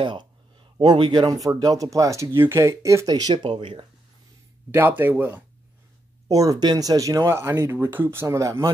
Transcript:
Or we get them for Delta Plastic UK if they ship over here. Doubt they will. Or if Ben says, you know what, I need to recoup some of that money.